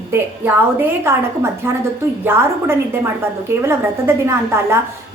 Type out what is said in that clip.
ನಿದ್ದೆ ಯಾವುದೇ ಕಾರಣಕ್ಕೂ ಮಧ್ಯಾಹ್ನದೊತ್ತು ಯಾರು ಕೂಡ ನಿದ್ದೆ ಮಾಡಬಾರ್ದು. ಕೇವಲ ವ್ರತದ ದಿನ ಅಂತ ಅಲ್ಲ.